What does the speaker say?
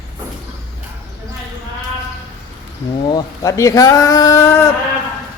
โอ้สวัสดีครับ